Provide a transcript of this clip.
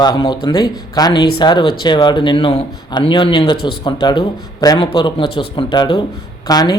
వివాహం అవుతుంది. కానీ ఈసారి వచ్చేవాడు నిన్ను అన్యోన్యంగా చూసుకుంటాడు, ప్రేమపూర్వకంగా చూసుకుంటాడు. కానీ.